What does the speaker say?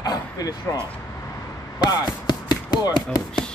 Finish strong. 5, 4. Oh,